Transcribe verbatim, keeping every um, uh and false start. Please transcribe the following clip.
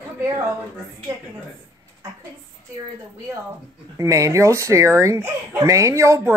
Camaro with the stick, and it's, I couldn't steer the wheel. Manual steering, manual.